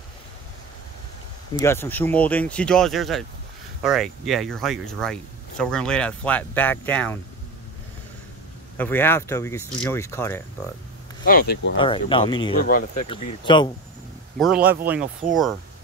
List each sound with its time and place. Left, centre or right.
1.6 s speech: centre
8.7 s speech: centre
11.2 s speech: left
11.8 s speech: left
14.4 s speech: centre